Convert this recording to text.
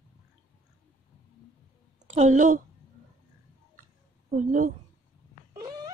Olo. Olo.